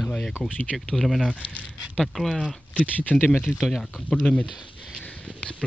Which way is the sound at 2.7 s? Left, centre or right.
Left.